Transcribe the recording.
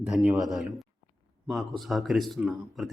ధన్యవాదాలు. మాకు సహకరిస్తున్న ప్రతి.